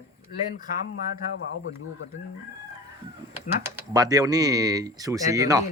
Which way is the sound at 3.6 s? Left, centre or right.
Centre.